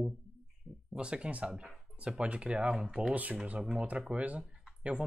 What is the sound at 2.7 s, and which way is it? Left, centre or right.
Speech, centre.